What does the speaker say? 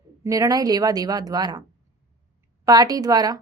નિર્ણય લેવા દેવા દ્વારા પાર્ટી દ્વારા.